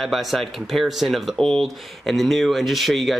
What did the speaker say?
Side-by-side comparison of the old and the new, and just show you guys